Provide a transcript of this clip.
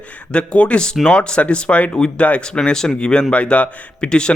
The court is not satisfied with the explanation given by the petitioner.